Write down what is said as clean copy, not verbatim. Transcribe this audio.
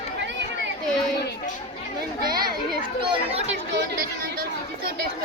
ते म्हणजे हे स्टोन, मोठे स्टोन, त्याच्यानंतर छोटे स्टोन.